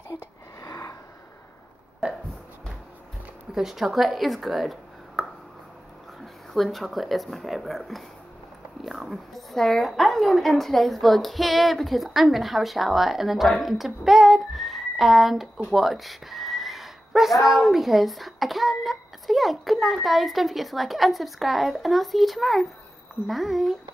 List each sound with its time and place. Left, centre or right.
0.1 s a sound: left
3.5 s speech: centre
6.2 s speech: centre